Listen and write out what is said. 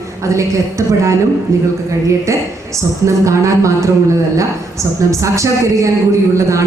അതിലേക്ക് എത്തപ്പെടാനും നിങ്ങൾക്ക് കഴിയട്ടെ. സ്വപ്നം കാണാൻ മാത്രമുള്ളതല്ല, സ്വപ്നം സാക്ഷാത്കരിക്കാൻ കൂടിയുള്ളതാണ്.